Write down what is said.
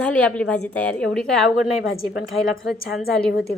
झाली आपली भाजी तयार. एवढी काही अवघड नाही भाजी, पण खायला खरंच छान झाली होती.